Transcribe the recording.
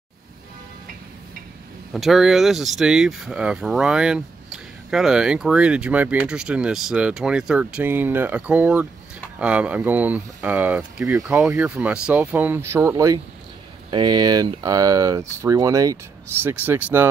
Ontario, this is Steve from Ryan. Got an inquiry that you might be interested in this 2013 Accord. I'm going to give you a call here from my cell phone shortly, and it's 318-669.